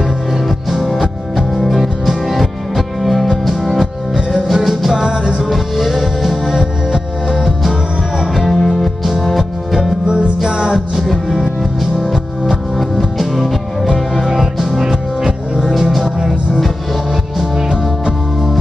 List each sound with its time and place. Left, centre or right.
0.3 s music: centre
4.9 s music: right
5.4 s music: centre
8.5 s music: centre
9.4 s music: centre
10.0 s music: right
10.4 s music: right
12.7 s music: centre
14.2 s music: centre
17.1 s music: centre